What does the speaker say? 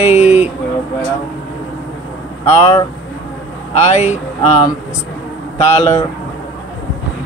I am Taylor.